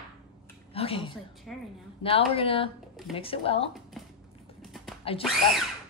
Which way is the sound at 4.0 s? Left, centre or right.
Centre.